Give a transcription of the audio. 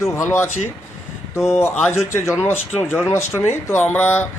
ভালো আছি। তো আজ হচ্ছে জন্মাষ্টমী। তো আমরা